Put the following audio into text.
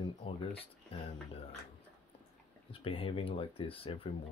In August, and it's behaving like this every morning.